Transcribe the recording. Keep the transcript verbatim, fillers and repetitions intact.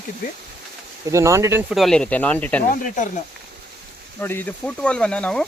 ಹಾಕಿದ್ವಿ. ಇದು ನಾನ್ return foot valve ಇರುತ್ತೆ, ನಾನ್ ರಿಟರ್ನ್. ನಾನ್ ರಿಟರ್ನ್. ನೋಡಿ, ಇದು ಫುಟ್ ವಾಲ್ವನ್ನ ನಾವು.